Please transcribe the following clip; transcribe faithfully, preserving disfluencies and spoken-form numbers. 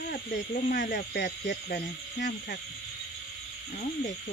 เลขลงมาแล้วแปดเจ็ดแบบนี้งามคัก เอาเลข